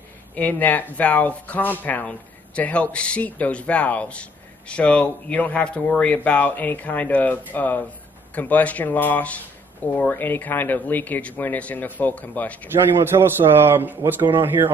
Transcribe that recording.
in that valve compound to help seat those valves, so you don't have to worry about any kind of combustion loss or any kind of leakage when it's in the full combustion. John, you want to tell us what's going on here?